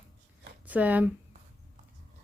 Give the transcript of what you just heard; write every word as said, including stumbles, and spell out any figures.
Це.